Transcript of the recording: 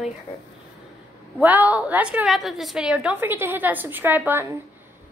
Hurt. Well, that's going to wrap up this video. Don't forget to hit that subscribe button.